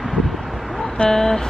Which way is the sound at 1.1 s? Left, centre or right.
Centre.